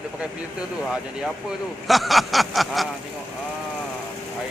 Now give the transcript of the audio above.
Dia pakai filter tu. Ha, jadi apa tu? Ha, tengok. Ha, air.